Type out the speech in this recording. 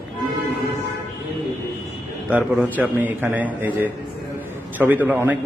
তারপর হচ্ছে আপনি এখানে এই যে ছবি তোলা অনেক।